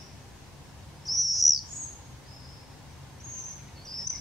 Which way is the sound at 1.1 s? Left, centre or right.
Centre.